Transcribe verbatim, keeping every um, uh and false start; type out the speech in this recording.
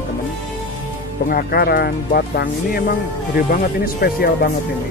Teman-teman. Pengakaran batang ini emang gede banget, ini spesial banget ini.